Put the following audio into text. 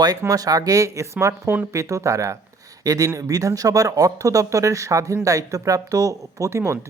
কয়েক মাস আগে স্মার্টফোন পেত তারা। এদিন বিধানসভার অর্থ দপ্তরের স্বাধীন দায়িত্বপ্রাপ্ত প্রতিমন্ত্রী।